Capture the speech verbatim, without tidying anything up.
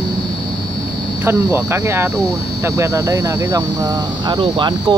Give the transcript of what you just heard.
Thân của các cái a u, đặc biệt là đây là cái dòng a u của Anco.